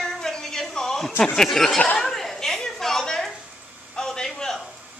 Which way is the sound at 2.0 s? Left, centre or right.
Centre.